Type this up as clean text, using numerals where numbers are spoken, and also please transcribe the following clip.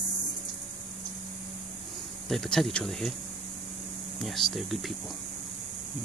They protect each other here. Yes, they're good people.